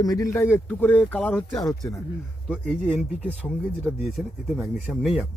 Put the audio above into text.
মিডিলটাই একটু করে কালার হচ্ছে আর হচ্ছে না। তো এই যে এনপিকে সঙ্গে যেটা দিয়েছেন এতে ম্যাগনেসিয়াম নেই আপনি।